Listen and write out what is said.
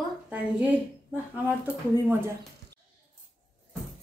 তাই নাকি? বাহ, আমার তো খুবই মজা।